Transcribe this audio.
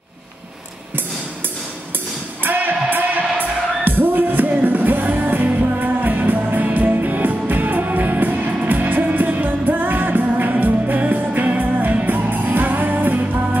도대체 난 why, why, why 천장만 바라보다가.